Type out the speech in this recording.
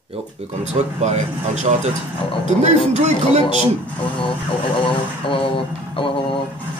Jo, willkommen zurück bei Uncharted. The Nathan Drake Collection.